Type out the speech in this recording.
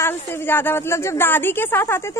साल से भी ज्यादा, मतलब जब दादी के साथ आते थे।